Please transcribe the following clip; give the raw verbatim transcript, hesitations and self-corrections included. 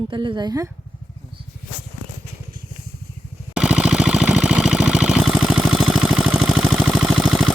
তাহলে যাই। হ্যাঁ।